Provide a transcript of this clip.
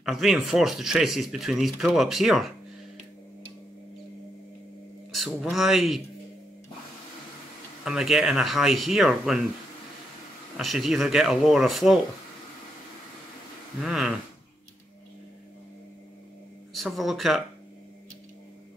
I've reinforced the traces between these pull-ups here. So why am I getting a high here when I should either get a low or a float? Let's have a look at